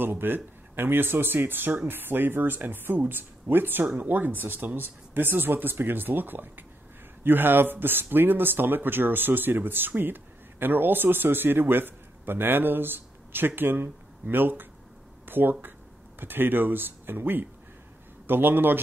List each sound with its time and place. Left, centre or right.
0.0 s a man's voice: right